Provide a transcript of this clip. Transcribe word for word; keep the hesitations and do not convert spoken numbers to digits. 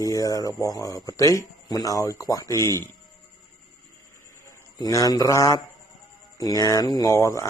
របស់ប្រទេសមិនឲ្យខ្វះទេ។ ងានរ៉ាត ងានង។